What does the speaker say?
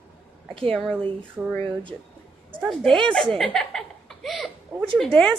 I can't really, for real. Just stop dancing. What you dancing?